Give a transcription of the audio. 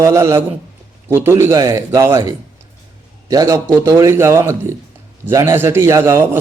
गावाला लागून कोतोली गाव आहे. त्या कोतवली गावामध्ये जाण्यासाठी या गावापासून.